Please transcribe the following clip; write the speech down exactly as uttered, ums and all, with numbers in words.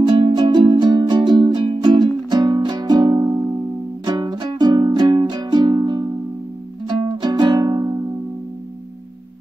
(no speech)